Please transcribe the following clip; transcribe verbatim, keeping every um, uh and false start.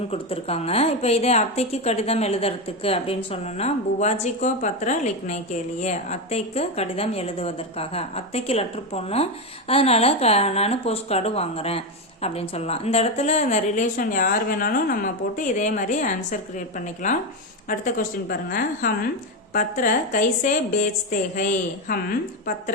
கொடுத்துருக்காங்க. இப்போ இதே அத்தைக்கு கடிதம் எழுதுறதுக்கு அப்படின்னு சொல்லணும்னா, बुआजी को पत्र लिखने के लिए, அத்தைக்கு கடிதம் எழுதுவதற்காக. அத்தைக்கு லெட்ரு போடணும், அதனால க நான் போஸ்ட் கார்டு வாங்குறேன் அப்படின்னு சொல்லலாம். இந்த இடத்துல இந்த ரிலேஷன் யார் வேணாலும் நம்ம போட்டு இதே மாதிரி ஆன்சர் கிரியேட் பண்ணிக்கலாம். அடுத்த கொஸ்டின் பாருங்க. हम पत्र कैसे भेजते हैं? हम पत्र.